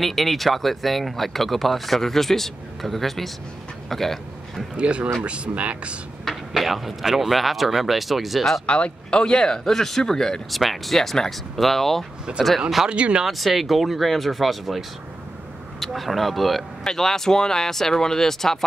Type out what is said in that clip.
Any chocolate thing, like Cocoa Puffs. Cocoa Krispies? Cocoa Krispies? Okay. You guys remember Smacks? Yeah, I don't have to remember, they still exist. I like, oh yeah, those are super good. Smacks. Yeah, Smacks. Is that all? That's it. How did you not say Golden Grahams or Frosted Flakes? I don't know, I blew it. All right, the last one, I asked everyone of this, top 5.